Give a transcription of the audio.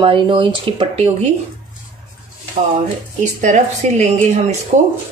हमारी 9 इंच की पट्टी होगी और इस तरफ से लेंगे हम इसको।